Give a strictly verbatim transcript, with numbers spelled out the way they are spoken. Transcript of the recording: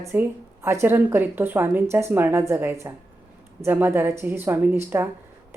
आचरण करीत तो स्वामींच्या स्मरणात जगायचा. जमादाराची ही स्वामिनिष्ठा.